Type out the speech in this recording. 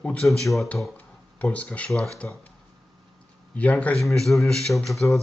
Utrąciła to polska szlachta. Jan Kazimierz również chciał przeprowadzać.